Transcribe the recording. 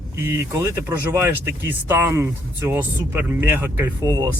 І коли ти проживаєш такий стан цього супер-мега кайфового.